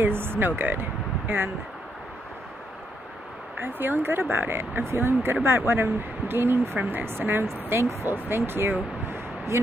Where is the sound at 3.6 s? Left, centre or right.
Right.